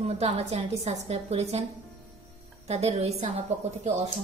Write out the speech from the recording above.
মধ্যে আমার চ্যানেলটি সাবস্ক্রাইব করেছেন তাদের রয়েছে আমার পক্ষ থেকে অসংখ্য।